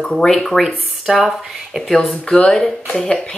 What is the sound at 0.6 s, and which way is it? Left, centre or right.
Speech, centre.